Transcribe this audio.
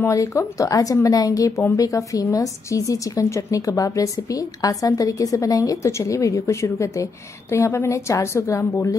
वालेकुम। तो आज हम बनाएंगे बॉम्बे का फेमस चीज़ी चिकन चटनी कबाब रेसिपी। आसान तरीके से बनाएंगे, तो चलिए वीडियो को शुरू करते हैं। तो यहाँ पर मैंने 400 ग्राम बोनलेस।